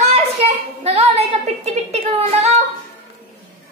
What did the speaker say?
लगाओ इसके, लगाओ, नहीं तो पिट्टी पिट्टी करूँगा, लगाओ।